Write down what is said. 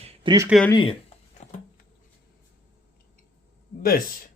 Трішки олії. Десь.